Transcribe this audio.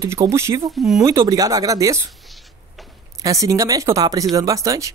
De combustível. Muito obrigado, agradeço. A seringa médica, eu tava precisando bastante.